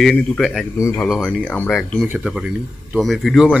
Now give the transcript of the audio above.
বিরিয়ানি দুটো একদমই ভালো হয়নি, আমরা একদমই খেতে পারিনি। তো আমি ভিডিও।